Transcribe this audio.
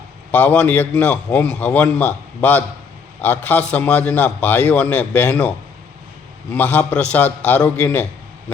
પાવન યજ્ઞ હોમ હવનમાં બાદ આખા સમાજના ભાઈઓ અને બહેનો મહાપ્રસાદ આરોગીને.